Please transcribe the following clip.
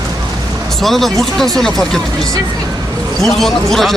Sonra da vurduktan sonra fark ettik biz. Vuracak.